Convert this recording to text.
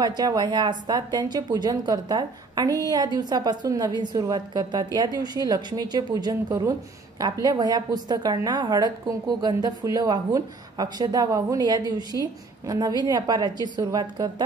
वह्या असतात त्यांचे पूजन करतात आणि या दिवसापासून नवीन सुरुवात करतात. या दिवशी लक्ष्मीचे पूजन करून आपल्या वह्या पुस्तकांना हळद कुंकू गंध फुलं वाहून अक्षदा वाहून या दिवशी नवीन व्यापाराची सुरुवात करतात.